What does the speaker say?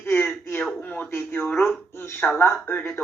Diye umut ediyorum. İnşallah öyle de.